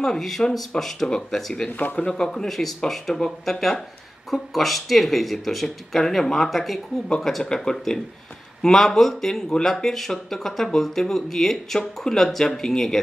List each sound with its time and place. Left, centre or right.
0.0 s speech: centre
1.7 s speech: left
2.0 s speech: centre